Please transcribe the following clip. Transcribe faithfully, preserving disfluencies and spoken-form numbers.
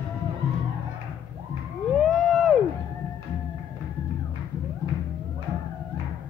Woo!